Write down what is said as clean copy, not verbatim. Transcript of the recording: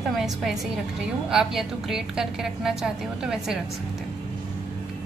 तो मैं इसको ऐसे ही रख रही हूँ। आप या तो ग्रेट करके रखना चाहते हो तो वैसे रख सकते हो।